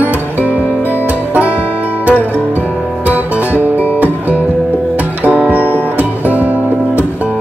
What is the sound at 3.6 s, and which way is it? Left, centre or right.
Music, right.